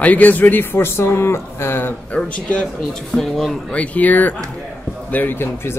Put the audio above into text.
Are you guys ready for some ROG cup? I need to find one right here. There you can present.